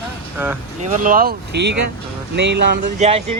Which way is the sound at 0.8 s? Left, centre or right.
Right.